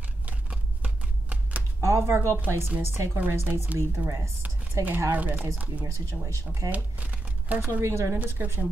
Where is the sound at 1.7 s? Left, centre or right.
Right.